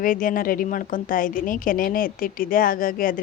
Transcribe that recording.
ನೈವೇದ್ಯನ ready ಮಾಡ್ಕೊತಾ ಇದ್ದೀನಿ. ಕೆನೆನೇ ಎತ್ತಿಟ್ಟಿದ್ದೆ, ಹಾಗಾಗಿ.